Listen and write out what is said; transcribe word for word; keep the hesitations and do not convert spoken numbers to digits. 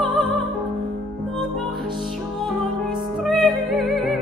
No thou hast surely strayed.